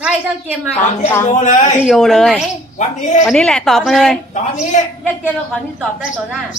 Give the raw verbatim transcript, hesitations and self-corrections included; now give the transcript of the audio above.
ใครเท่าเจมมา ฟัง ที่โยเลย ที่โยเลย วันนี้ วันนี้แหละตอบมาเลย ตอนนี้ เรียกเจมมาก่อนที่ตอบได้ต่อหน้า